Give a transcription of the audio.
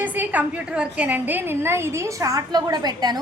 Computer వర్కేనండి. నిన్న ఇది షార్ట్లో కూడా పెట్టాను.